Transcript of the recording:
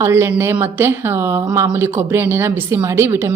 ಹರಳೆಣ್ಣೆ ಮತ್ತು ಮಾಮೂಲಿ ಕೊಬ್ಬರಿ ಎಣ್ಣೆನ ಬಿಸಿ ಮಾಡಿ ವಿಟಮಿನ್.